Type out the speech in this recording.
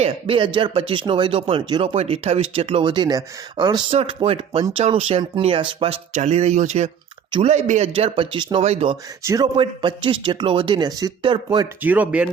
2025નો વાયદો પણ 0.28 જેટલો વધીને 68.95 સેન્ટની આસપાસ ચાલી રહ્યો છે. જુલાઈ 2025નો વાયદો 0.25 જેટલો વધીને 70.02.